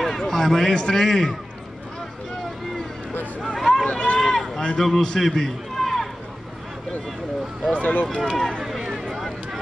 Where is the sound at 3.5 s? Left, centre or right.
Centre.